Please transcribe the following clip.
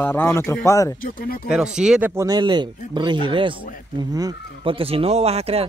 Agarrado a nuestros padres. Pero sí es de ponerle rigidez. Porque si no vas a crear.